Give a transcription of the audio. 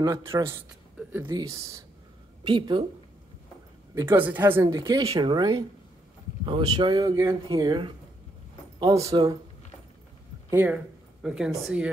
Not trust these people because it has indication, right? I will show you again here. Also, here we can see.